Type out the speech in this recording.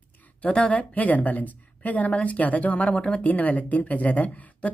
चौथा होता है phase unbalance. Phase unbalance क्या होता है, जो हमारा मोटर में तीन फेज रहता है तो।